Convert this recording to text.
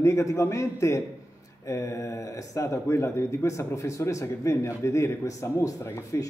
Negativamente è stata quella di questa professoressa che venne a vedere questa mostra che feci.